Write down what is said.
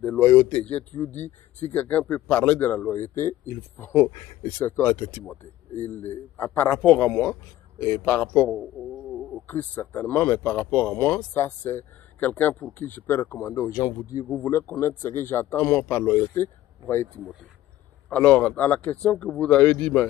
De loyauté. J'ai toujours dit, si quelqu'un peut parler de la loyauté, il faut, et ça doit être Timothée. Par rapport à moi, et par rapport au Christ certainement, mais par rapport à moi, ça c'est quelqu'un pour qui je peux recommander aux gens, vous dire, vous voulez connaître ce que j'attends moi par loyauté, voyez Timothée. Alors, à la question que vous avez dit, ben,